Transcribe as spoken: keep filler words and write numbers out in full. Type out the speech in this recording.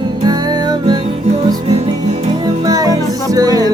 Might as well.